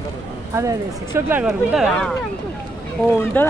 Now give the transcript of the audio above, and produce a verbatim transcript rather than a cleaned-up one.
అదే అదే సిక్స్ ఓ క్లాక్ వరకు ఉంటుందా? ఓ ఉంటుందా?